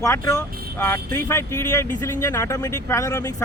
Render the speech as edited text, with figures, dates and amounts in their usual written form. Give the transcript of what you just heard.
Quattro 35 TDI diesel engine, automatic, panoramic.